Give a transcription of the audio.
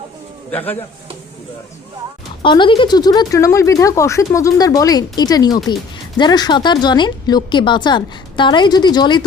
দেখা যাক। অন্যদিকে চুঁচুড়ার তৃণমূল বিধায়ক অসিত মজুমদার বলেন, এটা নিয়তি। যারা সাঁতার জানেন, লোককে বাঁচান, তারাই যদি জলে।